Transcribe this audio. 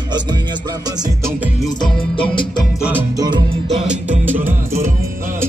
As manhas pra fazer tão bem o dom, dom, dom, dom, dom, dom, dom, dom, dom.